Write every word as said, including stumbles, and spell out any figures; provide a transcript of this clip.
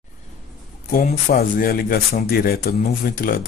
Como fazer a ligação direta no ventilador?